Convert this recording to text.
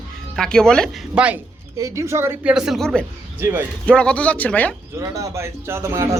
কাকে বলে ভাই, এই ডিম সহকারে পেয়ারটা সেল করবেন? জি ভাই। জোড়া কত যাচ্ছেন ভাইয়া? জোড়াটা ভাই চা দাম 8।